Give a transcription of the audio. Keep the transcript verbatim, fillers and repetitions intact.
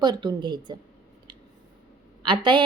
परतून घ्यायचं. आता या.